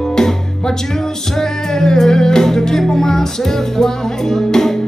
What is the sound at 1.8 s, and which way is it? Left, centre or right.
Music, centre.